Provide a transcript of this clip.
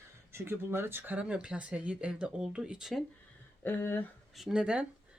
Çünkü bunları çıkaramıyorum piyasaya, Yiğit evde olduğu için. Neden?